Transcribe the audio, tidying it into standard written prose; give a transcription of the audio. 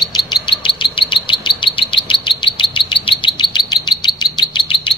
(no speech)